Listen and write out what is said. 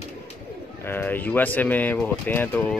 USA में वो होते हैं। तो।